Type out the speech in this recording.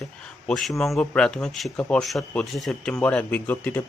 পশ্চিমবঙ্গ প্রাথমিক শিক্ষা পর্ষদ 25শে সেপ্টেম্বর এক বিজ্ঞপ্তিতে।